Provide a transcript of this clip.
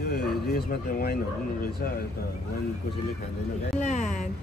यसमा त वाइनहरू पनि रहेछ, त वाइन कसैले खाँदैन।